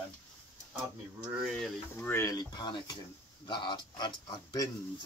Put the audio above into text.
Had me really, really panicking that I'd binned.